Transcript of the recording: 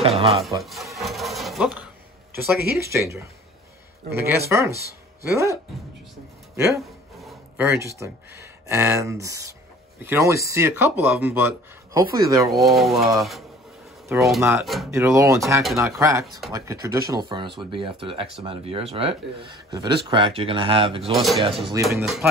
Kind of hot, but look, just like a heat exchanger in a gas furnace. See that? Interesting. Yeah, very interesting. And you can only see a couple of them, but hopefully they're all not, you know, they're all intact and not cracked like a traditional furnace would be after X amount of years, right? Yeah. Because if it is cracked, you're going to have exhaust gases leaving this pipe.